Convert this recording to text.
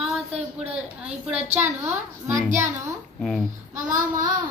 మామతో ఇప్పుడు వచ్చాను మధ్యాహ్నం. మా మామ.